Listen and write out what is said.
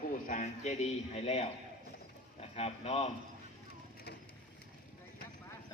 ผู้สร้างเจดีย์ให้แล้ว นะครับเนาะ